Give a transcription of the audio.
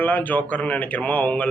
ஜோக்கர்னு நினைக்கிறோமோ அவங்க.